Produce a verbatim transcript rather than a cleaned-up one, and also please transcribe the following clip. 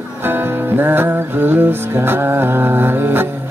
Now blue sky.